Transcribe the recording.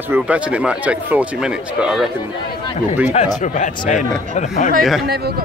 We were betting it might take 40 minutes, but I reckon we'll beat that. To about 10 at the moment. Yeah. They've all got.